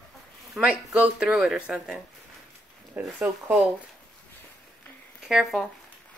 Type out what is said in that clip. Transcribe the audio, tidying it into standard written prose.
Might go through it or something. Because it's so cold. Careful.